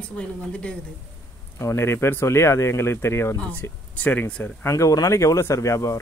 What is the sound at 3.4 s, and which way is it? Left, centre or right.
Speech, centre.